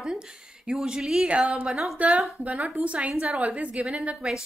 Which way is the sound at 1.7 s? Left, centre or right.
Centre.